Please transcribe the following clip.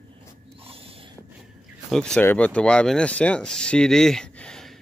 Oops, sorry about the wobbliness. Yeah, CD.